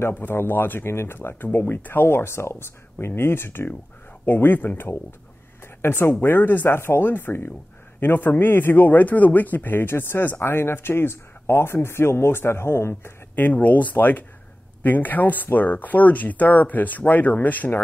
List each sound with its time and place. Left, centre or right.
0.1 s a man's voice: left
13.4 s speech: left